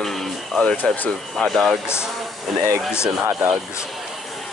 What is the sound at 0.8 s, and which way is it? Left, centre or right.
Speech, left.